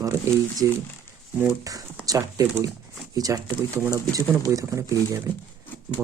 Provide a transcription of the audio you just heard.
এই যে মোট চারটে বই, এই চারটে বই তোমরা যে কোনো বই দোকানে পেয়ে যাবে।